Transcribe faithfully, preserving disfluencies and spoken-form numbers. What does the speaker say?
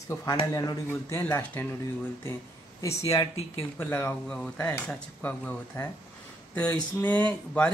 इसको final anode भी बोलते हैं, लास्ट एनोड भी बोलते हैं। ये C R T के ऊपर लगा हुआ होता है, ऐसा चिपका हुआ होता है। तो इसमें बारिश।